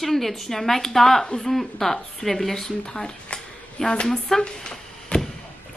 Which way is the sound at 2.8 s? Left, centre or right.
Left.